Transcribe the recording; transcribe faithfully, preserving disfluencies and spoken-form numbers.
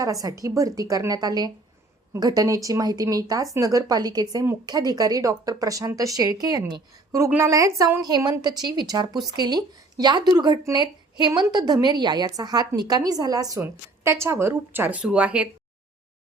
उपचारासाठी भरती करण्यात आले. घटनेची माहिती मिळताच नगरपालिकेचे मुख्याधिकारी डॉक्टर प्रशांत शेळके यांनी रुग्णालयात जाऊन हेमंतची विचारपूस केली. या दुर्घटनेत हेमंत धमेरिया याचा हात निकामी झाला असून त्याच्यावर उपचार सुरू आहेत.